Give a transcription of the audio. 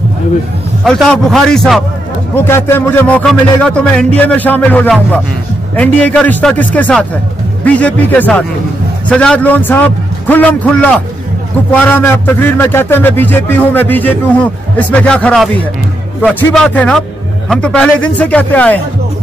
अल्ताफ बुखारी साहब वो कहते हैं मुझे मौका मिलेगा तो मैं एनडीए में शामिल हो जाऊंगा। एनडीए का रिश्ता किसके साथ है? बीजेपी के साथ। सजाद लोन साहब खुल्लम खुल्ला कुपवाड़ा में अब तकरीर में कहते हैं मैं बीजेपी हूं, मैं बीजेपी हूं, इसमें क्या खराबी है? तो अच्छी बात है ना, हम तो पहले दिन से कहते आए हैं।